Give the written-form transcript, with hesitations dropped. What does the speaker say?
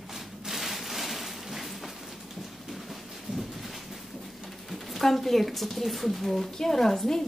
В комплекте три футболки разные.